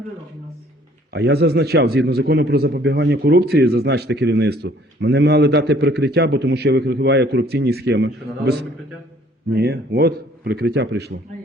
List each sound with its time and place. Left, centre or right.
1.1 s a man's voice: right